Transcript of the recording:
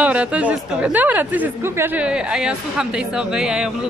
Dobra, to się skupia. Dobra, ty się skupiasz, a ja słucham tej sowy, ja ją lubię.